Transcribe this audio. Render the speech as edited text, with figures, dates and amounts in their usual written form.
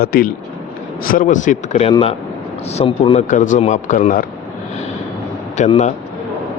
सर्व शेतकऱ्यांना संपूर्ण कर्ज माफ करणार, त्यांना.